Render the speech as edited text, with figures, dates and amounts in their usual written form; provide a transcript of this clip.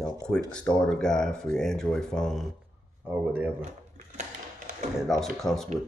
Quick starter guide for your Android phone or whatever. And it also comes with